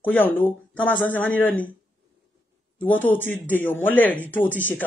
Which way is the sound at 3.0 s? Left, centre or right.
Centre.